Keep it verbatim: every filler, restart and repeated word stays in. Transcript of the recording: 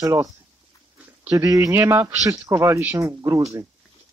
Losy. Kiedy jej nie ma, wszystko wali się w gruzy.